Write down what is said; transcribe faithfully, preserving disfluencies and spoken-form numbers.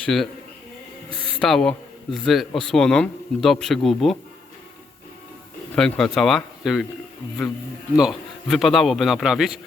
Się stało z osłoną do przegubu. Pękła cała. No, wypadałoby naprawić.